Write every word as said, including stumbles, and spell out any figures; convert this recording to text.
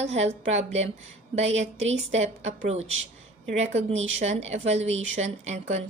Health problem by a three-step approach: recognition, evaluation, and control.